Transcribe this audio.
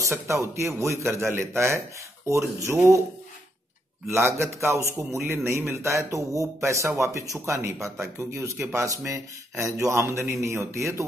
आवश्यकता होती है वही कर्जा लेता है, और जो लागत का उसको मूल्य नहीं मिलता है तो वो पैसा वापस चुका नहीं पाता, क्योंकि उसके पास में जो आमदनी नहीं होती है तो।